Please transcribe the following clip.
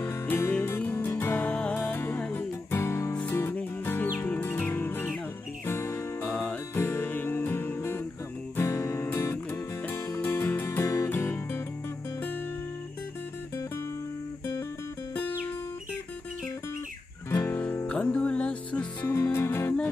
ඒ හින්දා යලි සෙනෙහසිතින් අපි ආදරෙන් හමු වෙන්න ඇති. කඳුල සුසුම.